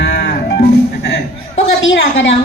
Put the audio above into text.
ปกติล่ะกระดัง